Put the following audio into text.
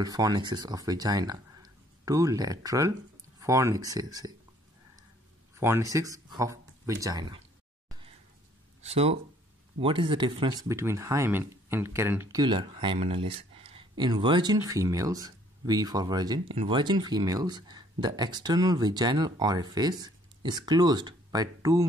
Fornices of vagina. Two lateral fornices of vagina. So what is the difference between hymen and caruncular hymenolepis? In virgin females, V for virgin, in virgin females, the external vaginal orifice is closed by two